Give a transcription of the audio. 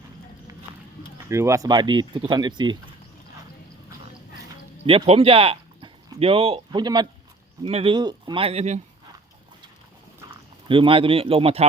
หรือว่าสบายดีทุกๆท่าน FC เดี๋ยวผมจะมารื้อไม้นี้ที รื้อไม้ตัวนี้ลงมาทำ